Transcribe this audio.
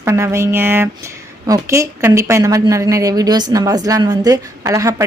பண்ண வைங்க. ஓகே, கண்டிப்பாக இந்த மாதிரி நிறைய நிறைய வீடியோஸ் நம்ம அஸ்லான் வந்து அழகாக.